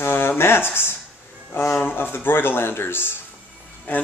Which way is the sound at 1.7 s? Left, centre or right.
Left.